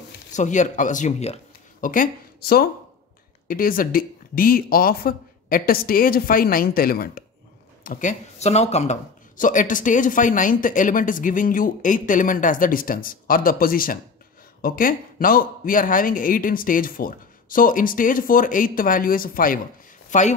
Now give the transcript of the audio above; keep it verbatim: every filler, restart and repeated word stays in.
So here, assume here. Okay, so it is a D, D of at a stage five ninth element. Okay, so now come down. So at stage five ninth element is giving you eighth element as the distance or the position. Okay, now we are having eight in stage four. So in stage four, eighth value is five. five.